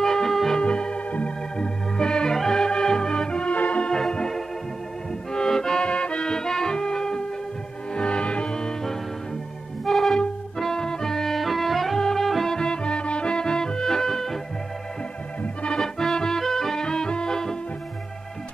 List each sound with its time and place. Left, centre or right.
0.0 s music: centre
0.6 s organ: left
2.0 s music: centre
2.3 s organ: centre; by 3.9 s left
3.9 s music: centre
5.9 s music: left
9.8 s music: centre
12.5 s music: left
15.7 s music: centre